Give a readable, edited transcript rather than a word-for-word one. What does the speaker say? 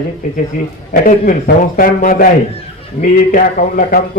त्याच्याशी अटॅचमेंट संस्थान माझं आहे, मी त्या अकाउंटला काम.